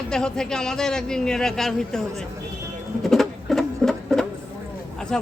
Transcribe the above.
দেহ থেকে আমাদের একদিন নিরাকার হইতে হবে। আচ্ছা।